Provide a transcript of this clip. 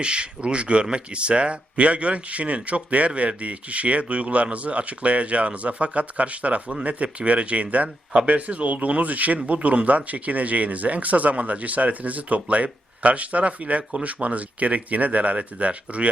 Ruj görmek ise rüya gören kişinin çok değer verdiği kişiye duygularınızı açıklayacağınıza fakat karşı tarafın ne tepki vereceğinden habersiz olduğunuz için bu durumdan çekineceğinize, en kısa zamanda cesaretinizi toplayıp karşı taraf ile konuşmanız gerektiğine delalet eder. Rüya.